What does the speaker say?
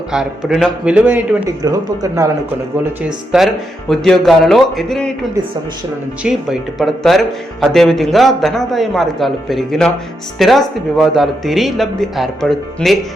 ఏర్పడిన విలువైనటువంటి గృహోపకరణాలను కొనుగోలు చేస్తారు. ఉద్యోగాలలో ఎదురైనటువంటి సమస్యల నుంచి బయటపడతారు. అదేవిధంగా ధనాదాయ మార్గాలు పెరిగిన స్థిరాస్తి వివాదాలు తీరి లబ్ధి ఏర్పడుతుంది.